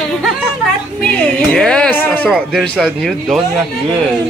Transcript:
Not me. Yes, so there's a new Donya here.